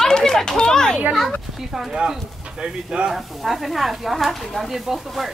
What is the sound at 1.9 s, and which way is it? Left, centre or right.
Speech, centre.